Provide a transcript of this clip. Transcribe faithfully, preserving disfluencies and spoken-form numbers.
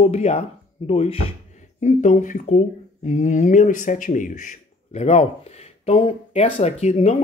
A dois. Então, ficou menos sete meios. Legal? Então, essa aqui não